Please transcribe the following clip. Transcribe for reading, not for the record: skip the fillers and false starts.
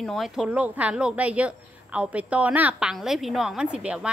น้อยๆ ทนโรคทานโรคได้เยอะ เอาไปต่อนาปังเลยพี่น้อง มันสิแบบว่า